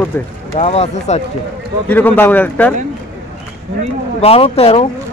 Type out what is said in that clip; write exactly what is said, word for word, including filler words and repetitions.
মধ্যে? দাম আছে চারটে। কিরকম দাম একটার? বারো তেরো।